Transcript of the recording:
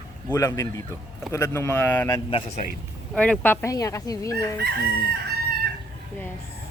Gulang din dito. Katulad ng mga nasa side. Or nagpapahinga kasi winners. Yes.